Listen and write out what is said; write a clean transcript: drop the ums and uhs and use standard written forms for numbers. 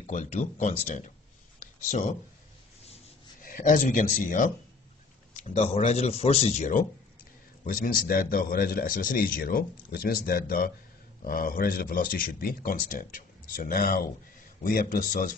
Equal to constant. So as we can see here, the horizontal force is 0, which means that the horizontal acceleration is 0, which means that the horizontal velocity should be constant. So now we have to search.